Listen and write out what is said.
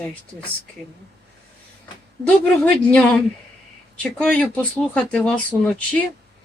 Хтось скинув. Доброго дня. Чекаю послухати вас уночі.